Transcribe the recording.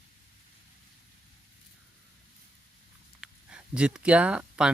जितक्या.